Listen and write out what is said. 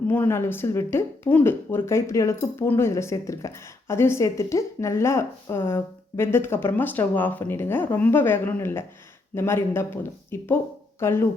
3-4 whistle விட்டு பூண்டு ஒரு கைப்பிடி அளவுக்கு பூண்டும் இதில் சேர்த்துருக்கேன். அதையும் சேர்த்துட்டு நல்லா வெந்ததுக்கப்புறமா ஸ்டவ் ஆஃப் பண்ணிவிடுங்க. ரொம்ப வேகணும்னு இல்லை, இந்த மாதிரி இருந்தால் போதும். இப்போது கல்.